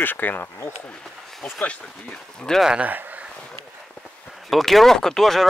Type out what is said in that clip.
Крышкой, ну. Ну хуй. Пускач, кстати, есть. Да, да. Блокировка тоже.